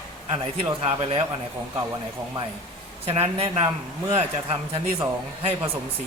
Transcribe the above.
อันไหนที่เราทาไปแล้ว อันไหนของเก่า อันไหนของใหม่ ฉะนั้นแนะนำเมื่อจะทำชั้นที่ 2 ให้ผสมสี